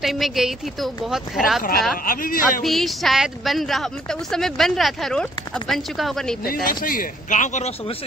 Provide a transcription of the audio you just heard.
Time मैं गई थी तो बहुत खराब था, अभी शायद बन रहा, मतलब उस समय बन रहा था रोड, अब बन चुका होगा नहीं पता है। सही है, गांव का रास्ता वैसे।